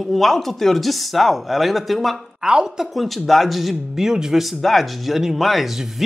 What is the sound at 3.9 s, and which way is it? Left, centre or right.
Speech, centre.